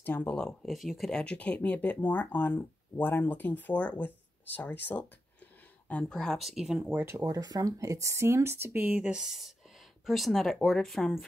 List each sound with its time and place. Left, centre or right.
0.0 s speech: left
0.4 s speech: centre
1.1 s speech: centre
6.1 s speech: centre
6.9 s speech: right
7.2 s speech: right
8.9 s speech: centre